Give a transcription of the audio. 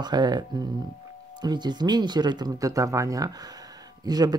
Trochę, wiecie, zmienić rytm dodawania i żeby